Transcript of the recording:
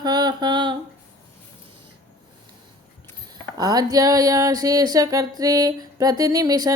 ఆద్యాయ శేషకర్త్రే ప్రతినిమిష.